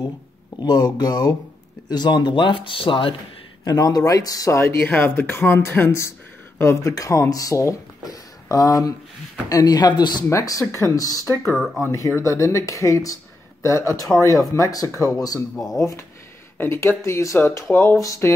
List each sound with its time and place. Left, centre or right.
0.6 s speech: left
3.6 s speech: left
4.5 s speech: left
10.3 s speech: left
11.5 s speech: centre
12.2 s speech: left